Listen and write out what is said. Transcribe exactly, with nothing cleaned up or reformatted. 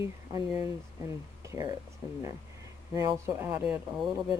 onions, and carrots in there. And I also added a little bit.